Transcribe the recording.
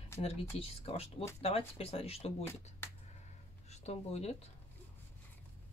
Энергетического. Вот давайте теперь смотреть, что будет. Что будет?